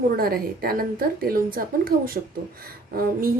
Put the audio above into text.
मुरणार आहे. त्यानंतर ते लोणचं आपण खाऊ शकतो. मी.